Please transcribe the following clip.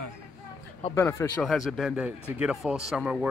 How beneficial has it been to get a full summer